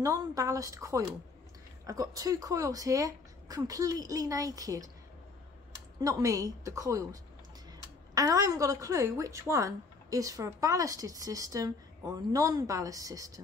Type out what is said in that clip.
Non-ballast coil. I've got two coils here, completely naked. Not me, the coils. And I haven't got a clue which one is for a ballasted system or a non-ballast system.